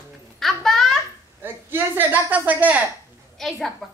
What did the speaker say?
আব্বা। কি হইছে, ডাক্তার থাকে? এই যে আব্বা।